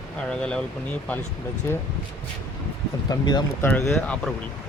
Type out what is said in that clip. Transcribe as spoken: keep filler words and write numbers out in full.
அழகாக லெவல் பண்ணி பாலிஷ் பண்ணியாச்சு. என் தம்பி தான் முத்தழகு, ஆப்பரக்குடி.